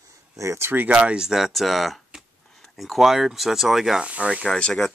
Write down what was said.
I got three guys that inquired, so that's all I got. All right, guys, I got